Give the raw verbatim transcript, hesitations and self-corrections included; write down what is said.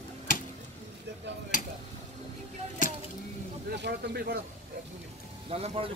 হুম, পড়ো তুমি, পড়ো।